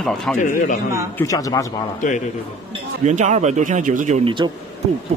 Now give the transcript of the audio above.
老汤圆，这是老汤圆，就价值88了。对对对对，原价200多，现在99，你这不。